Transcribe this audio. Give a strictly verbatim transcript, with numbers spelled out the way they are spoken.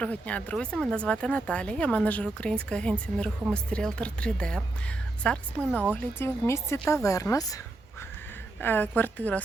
Доброго дня, друзі! Мене звати Наталія, я менеджер української агенції нерухомості Realtor три D. Зараз ми на огляді в місті Тавернес. Е, Квартира.